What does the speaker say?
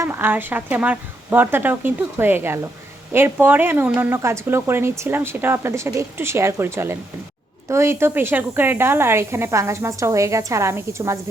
আর সাথে আমার ভর্তাটাও কিন্তু হয়ে গেল। এরপরে আমি অন্য অন্য কাজগুলো করে নিচ্ছিলাম, সেটাও আপনাদের সাথে একটু শেয়ার করে চলেন। তো এই তো প্রেশার কুকারের ডাল আর এখানে পাঙ্গাস মাছটা হয়ে গেছে, আর আমি কিছু মাছ।